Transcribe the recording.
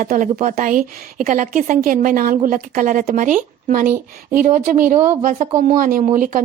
తొలగిపోతాయి. ఇక లక్కీ సంఖ్య 84, లక్కీ కలర్ అయితే మరి మనీ. ఈ రోజు మీరు వసకొమ్ము అనే మూలికను